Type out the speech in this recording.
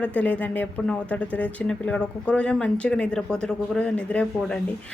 తెలియదండి, ఎప్పుడు నవ్వుతాడో తెలియదు. చిన్న పిల్లగాడు ఒక్కొక్క రోజు మంచిగా నిద్రపోతాడు, ఒక్కొక్క రోజు నిద్రపోడండి.